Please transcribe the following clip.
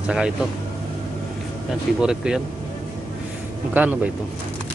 Saka ito. Yan, favorite ko yan. Magkano ba ito?